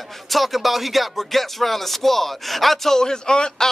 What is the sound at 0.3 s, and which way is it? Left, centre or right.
Speech, centre.